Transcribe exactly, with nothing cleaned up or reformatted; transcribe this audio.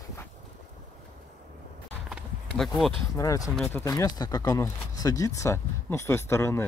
Так вот, нравится мне вот это место, как оно садится, ну, с той стороны.